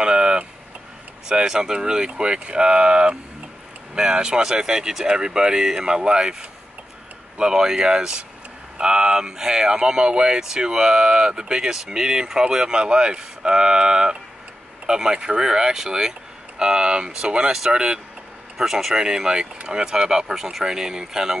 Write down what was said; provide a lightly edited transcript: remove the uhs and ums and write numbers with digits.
Want to say something really quick. Man, I just want to say thank you to everybody in my life. Love all you guys. Hey, I'm on my way to the biggest meeting probably of my life, of my career actually. So when I started personal training, like I'm going to talk about personal training and kind of